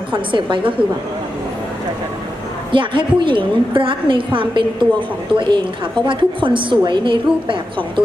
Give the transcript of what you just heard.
คอนเซปต์ไว้ก็คือแบบ อยากให้ผู้หญิงรักในความเป็นตัวของตัวเองค่ะ เพราะว่าทุกคนสวยในรูปแบบของตัว